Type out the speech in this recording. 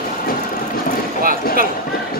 Wah, guteng.